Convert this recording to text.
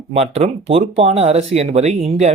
மற்றும் பொறுப்பான அரசு என்பதை இந்தியா.